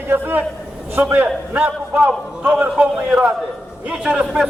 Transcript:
Язик, щоб не попав до Верховної Ради ні через список.